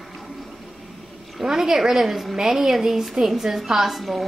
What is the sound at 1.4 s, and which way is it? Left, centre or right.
A woman's voice, centre.